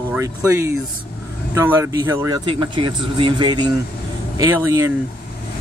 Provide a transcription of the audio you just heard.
Hillary, please. Don't let it be Hillary. I'll take my chances with the invading alien.